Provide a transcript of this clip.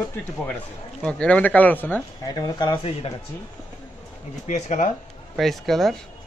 ছোট্ট একটি পকেট আছে। ওকে, এটার মধ্যে কালার আছে না? হ্যাঁ, এটার মধ্যে কালার আছে, এই যে দেখাচ্ছি, এই যে পেঁয়াজ colour, paste colour.